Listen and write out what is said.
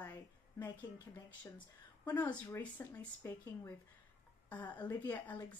Making connections. When I was recently speaking with Olivia Alexander.